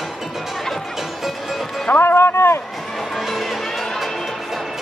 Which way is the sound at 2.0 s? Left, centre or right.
Left.